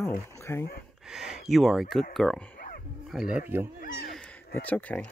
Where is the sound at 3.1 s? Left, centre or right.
Centre.